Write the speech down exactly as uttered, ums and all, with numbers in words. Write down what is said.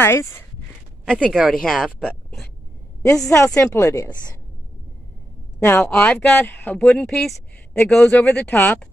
Guys, I think I already have, but this is how simple it is. Now, I've got a wooden piece that goes over the top.